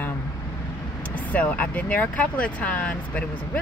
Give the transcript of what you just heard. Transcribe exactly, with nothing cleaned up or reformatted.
Um, so I've been there a couple of times, but it was a really